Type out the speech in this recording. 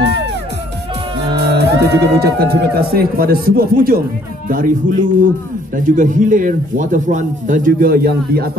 Kita juga mengucapkan terima kasih kepada semua pengunjung dari hulu dan juga hilir waterfront dan juga yang di atas.